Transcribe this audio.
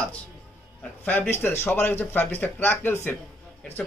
আর ফ্যাব্রিক্সটা সবার আগে হচ্ছে ফ্যাব্রিক্সটা ক্রাকেল সেপ, এটা হচ্ছে।